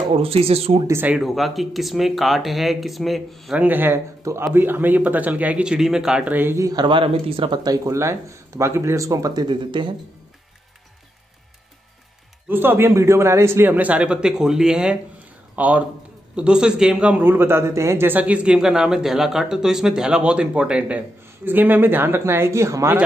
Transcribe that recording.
और उसी से सूट डिसाइड होगा कि किसमें काट है किसमें रंग है। तो अभी हमें ये पता चल गया है कि चिड़ी में काट रहेगी। हर बार हमें तीसरा पत्ता ही खोलना है। तो बाकी प्लेयर्स को हम पत्ते दे देते हैं। दोस्तों अभी हम वीडियो बना रहे हैं इसलिए हमने सारे पत्ते खोल लिए हैं। और तो दोस्तों इस गेम का हम रूल बता देते हैं। जैसा कि इस गेम का नाम है धेला काट, तो इसमें धेला बहुत इंपॉर्टेंट है। इस गेम में हमें ध्यान रखना है कि हमारा